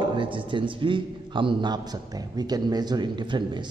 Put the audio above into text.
Resistance भी हम नाप सकते हैं। We can measure in different ways.